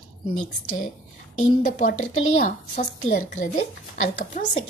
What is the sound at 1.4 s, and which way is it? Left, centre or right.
Speech, left.